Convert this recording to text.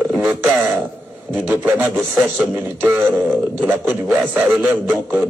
Le cas du déploiement de forces militaires de la Côte d'Ivoire, ça relève donc.